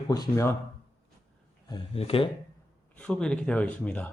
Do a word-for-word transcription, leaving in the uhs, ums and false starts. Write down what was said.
보시면 이렇게 숲이 이렇게 되어 있습니다.